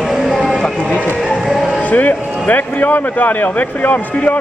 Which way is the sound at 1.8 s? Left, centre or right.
Left.